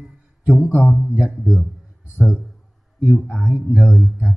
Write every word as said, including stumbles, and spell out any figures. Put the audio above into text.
Chúng con nhận được sự ưu ái nơi.